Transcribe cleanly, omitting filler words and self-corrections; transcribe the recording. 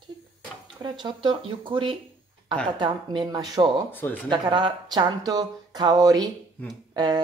これちょっとゆっくり温めましょう。そうですね。だからちゃんと香り、